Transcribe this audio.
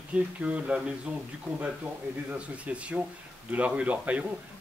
Que la maison du combattant et des associations de la rue Édouard Pailleron.